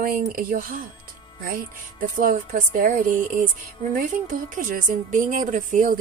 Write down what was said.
Your heart, right? The flow of prosperity is removing blockages and being able to feel